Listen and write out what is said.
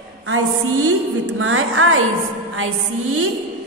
I see with my eyes. I see.